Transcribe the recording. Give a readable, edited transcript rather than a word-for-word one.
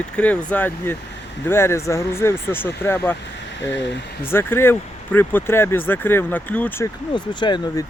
Відкрив задні двері, загрузив все, що треба, закрив, при потребі закрив на ключик. Ну, звичайно, від